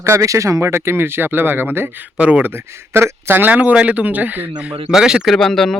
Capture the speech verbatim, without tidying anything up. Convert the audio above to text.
मकापेक्षा शंभर टक्के मिरची आपल्या भागामध्ये परवडते. तर चांगले अनुभव राहिले तुमचे. ओके, नंबर एक. बघा शेतकरी बांधवांनो.